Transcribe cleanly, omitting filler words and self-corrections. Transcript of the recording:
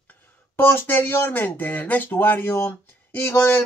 Posteriormente en el vestuario y con el